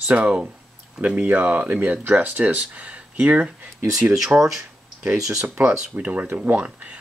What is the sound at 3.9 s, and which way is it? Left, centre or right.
Speech, centre.